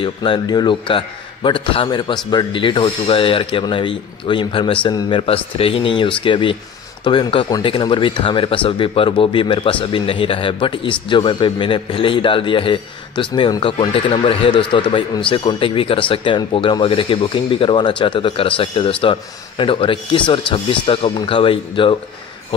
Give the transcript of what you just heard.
अपना new look का, but था मेरे पास, बट डिलीट हो चुका है यार कि अपना वही इन्फॉर्मेशन मेरे पास रही नहीं है उसके अभी। तो भाई उनका कॉन्टैक्ट नंबर भी था मेरे पास अभी, पर वो भी मेरे पास अभी नहीं रहा है। बट इस जो मैंने पहले ही डाल दिया है तो इसमें उनका कॉन्टैक्ट नंबर है दोस्तों। तो भाई उनसे कॉन्टैक्ट भी कर सकते हैं, प्रोग्राम वगैरह की बुकिंग भी करवाना चाहते हो तो कर सकते हैं दोस्तों। एंड और 21 और 26 तक अब उनका भाई जो।